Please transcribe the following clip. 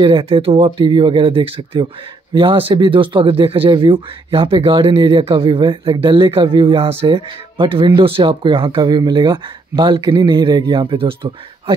रहते हैं तो वो आप टीवी वगैरह देख सकते हो। यहाँ से भी दोस्तों अगर देखा जाए व्यू, यहाँ पे गार्डन एरिया का व्यू है, लाइक डल लेक का व्यू यहाँ से है, बट विंडो से आपको यहाँ का व्यू मिलेगा, बालकनी नहीं रहेगी यहाँ पे दोस्तों।